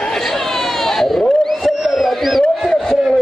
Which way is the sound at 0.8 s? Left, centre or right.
Centre.